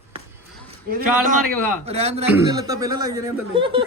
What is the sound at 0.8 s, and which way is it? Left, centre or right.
A man's voice, right.